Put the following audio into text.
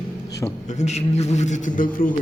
Що? А він же міг би бути під напругою.